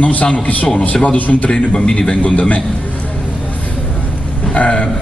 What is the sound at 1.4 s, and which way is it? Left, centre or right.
Speech, left.